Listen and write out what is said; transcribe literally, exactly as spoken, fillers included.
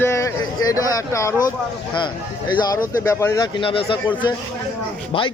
এটা একটা আড়ত, হ্যাঁ, এই যে আড়তে ব্যাপারীরা কিনা বেচা করছে। ভাই।